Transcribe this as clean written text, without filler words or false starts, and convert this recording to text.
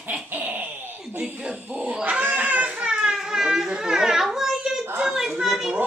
You good boy. What are you doing, mommy?